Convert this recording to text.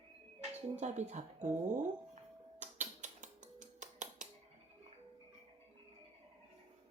손잡이 잡고.